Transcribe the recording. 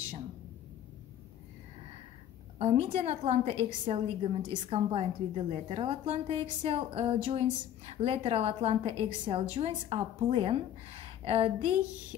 Median atlantoaxial ligament is combined with the lateral atlantoaxial joints. Lateral atlantoaxial joints are plane. They